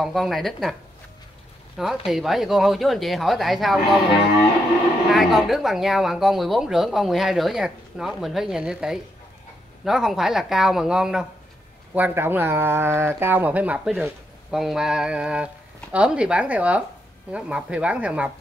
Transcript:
Còn con này đít nè. Đó thì bởi vì cô chú anh chị hỏi tại sao con hai con đứng bằng nhau mà con 14 rưỡi, con 12 rưỡi nha. Nó mình phải nhìn cho kỹ. Nó không phải là cao mà ngon đâu. Quan trọng là cao mà phải mập mới được. Còn mà ốm thì bán theo ốm, nó mập thì bán theo mập.